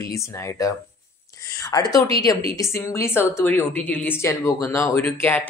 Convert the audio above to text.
റിലീസിനായിട്ട്. അടുത്ത OTT update simply south വഴി OTT release ചെയ്യാൻ പോകുന്ന ഒരു കാറ്റ്.